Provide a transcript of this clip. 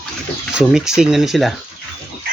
So mixing na ni sila.